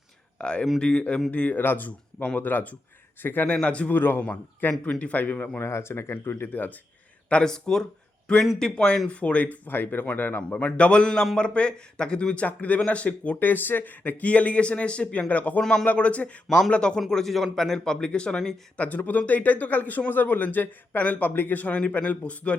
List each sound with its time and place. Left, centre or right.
0.3 s a man's voice: centre; by 3.4 s left
3.4 s a man's voice: centre
3.9 s a man's voice: left
5.5 s speech: left
7.3 s a man's voice: centre
15.6 s speech: centre
15.9 s a man's voice: left
16.5 s speech: centre
18.8 s a man's voice: left